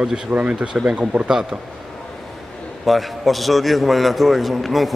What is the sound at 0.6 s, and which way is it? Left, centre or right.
Speech, centre.